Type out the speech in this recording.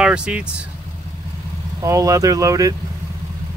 Power seats, all leather loaded.